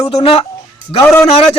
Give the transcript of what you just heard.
అడుగుతున్నా. గౌరవ నారా.